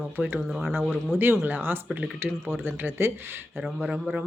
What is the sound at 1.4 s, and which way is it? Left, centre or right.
Speech, right.